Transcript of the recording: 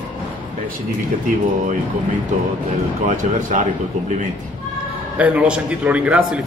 È significativo il commento del coach avversario con i complimenti. Non l'ho sentito, lo ringrazio, gli